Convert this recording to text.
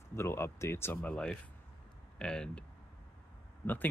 Little updates on my life, and nothing.